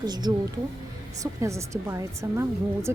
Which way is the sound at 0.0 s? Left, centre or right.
Centre.